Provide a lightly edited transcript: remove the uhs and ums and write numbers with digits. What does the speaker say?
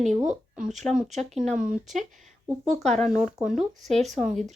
ನೀವು ಮುಚ್ಚಳ ಮುಚ್ಚೋಕ್ಕಿಂತ ಮುಂಚೆ ಉಪ್ಪು ಖಾರ ನೋಡಿಕೊಂಡು ಸೇರಿಸೋಂಗಿದ್ರೆ.